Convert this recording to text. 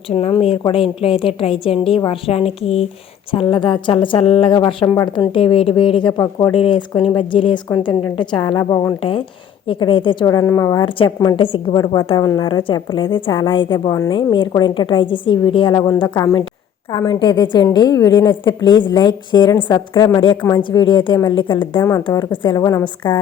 మీరు కూడా ఇంట్లో అయితే ట్రై చేయండి. వర్షానికి చల్ల చల్లగా వర్షం పడుతుంటే వేడి వేడిగా పకోడీలు వేసుకొని బజ్జీలు వేసుకొని తింటుంటే చాలా బాగుంటాయి. ఇక్కడైతే చూడండి, మా వారు చెప్పమంటే సిగ్గుపడిపోతూ ఉన్నారు, చెప్పలేదు. చాలా అయితే బాగున్నాయి. మీరు కూడా ఇంట్లో ట్రై చేసి ఈ వీడియో ఎలా ఉందో కామెంట్ అయితే చేయండి. వీడియో నచ్చితే please like, share and subscribe. మరి యొక్క మంచి వీడియో అయితే మళ్ళీ కలుద్దాం. అంతవరకు సెలవు, నమస్కారం.